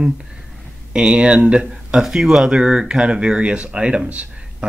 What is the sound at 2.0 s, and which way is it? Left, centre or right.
Speech, centre.